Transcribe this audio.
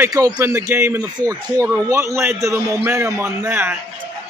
Break open the game in the fourth quarter. What led to the momentum on that?